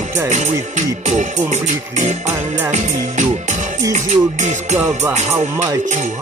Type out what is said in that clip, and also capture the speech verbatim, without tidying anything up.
Time with people completely unlike you. Is you discover how much you.